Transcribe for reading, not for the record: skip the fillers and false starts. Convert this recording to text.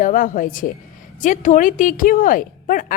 દવા હોય છે, જે થોડી તીખી હોય પણ.